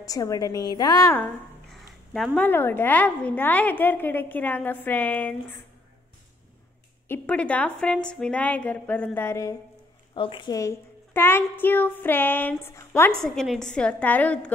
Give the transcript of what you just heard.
வச்ச உடனே தான் நம்மளோட விநாயகர் கிடைக்கிறாங்க ஃப்ரெண்ட்ஸ். இப்படி தான் ஃப்ரெண்ட்ஸ் விநாயகர் பிறந்தார். Okay, thank you friends. One second, it's your Tharu.